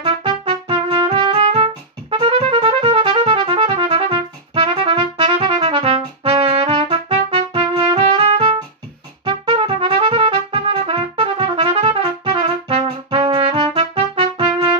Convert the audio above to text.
(no speech)